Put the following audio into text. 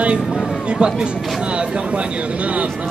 И подписывайтесь на компанию, на